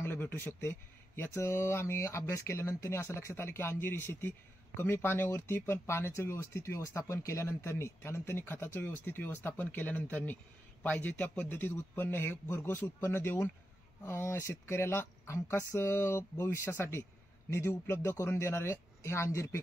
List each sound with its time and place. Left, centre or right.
0.0 s a man's voice: left